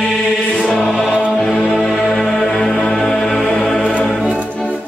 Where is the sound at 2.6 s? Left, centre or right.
Left.